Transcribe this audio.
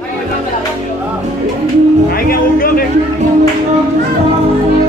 Anh em uống nước đi.